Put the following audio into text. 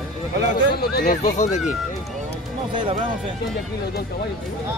Los dos son de aquí. No sé, la verdad no sé. Son de aquí los dos caballos.